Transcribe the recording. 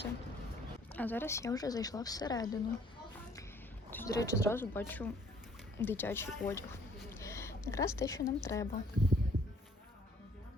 А зараз я вже зайшла всередину. Тут, до речі, зразу бачу дитячий одяг. Якраз те, що нам треба.